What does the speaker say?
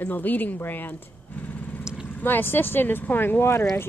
And the leading brand. My assistant is pouring water, as